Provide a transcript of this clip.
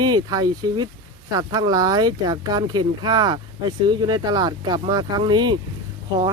ไถ่ชีวิตสัตว์ทั้งหลายจากการเข่นฆ่าไปซื้ออยู่ในตลาดกลับมาครั้งนี้ ขอ